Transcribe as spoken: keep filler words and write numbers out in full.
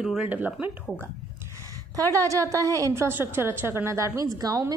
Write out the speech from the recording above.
Rural development होगा। Third आ जाता है इंफ्रास्ट्रक्चर अच्छा करना, that means गाँव में।